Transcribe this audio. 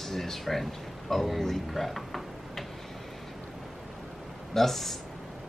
His friend. Holy crap. That's.